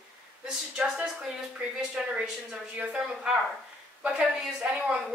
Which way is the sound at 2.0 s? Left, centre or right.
Centre.